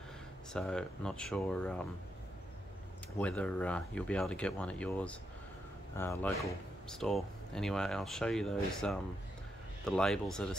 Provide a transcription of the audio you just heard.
So not sure whether you'll be able to get one at yours local store. Anyway, I'll show you those the labels that are